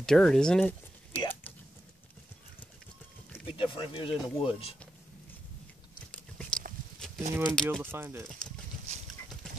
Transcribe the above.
Dirt, isn't it? Yeah. It'd be different if it was in the woods. Then you wouldn't be able to find it.